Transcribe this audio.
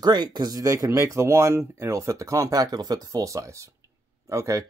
Great, because they can make the one and it'll fit the compact, it'll fit the full size. Okay.